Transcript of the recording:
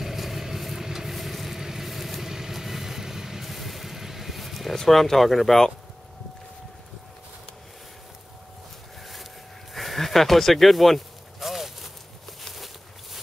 That's what I'm talking about. That was a good one. Oh.